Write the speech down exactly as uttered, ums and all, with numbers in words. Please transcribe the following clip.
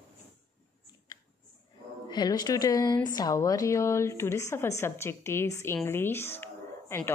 Hello students, how are you all? Today's our subject is English and.